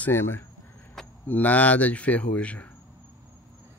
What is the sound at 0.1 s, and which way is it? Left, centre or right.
Speech, left.